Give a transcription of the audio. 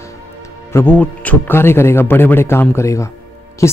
प्रभु छुटकारे करेगा, बड़े बड़े काम करेगा। किस